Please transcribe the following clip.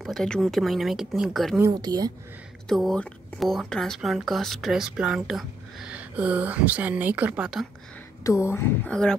पता है जून के महीने में कितनी गर्मी होती है, तो वो ट्रांसप्लांट का स्ट्रेस प्लांट सहन नहीं कर पाता। तो अगर आप।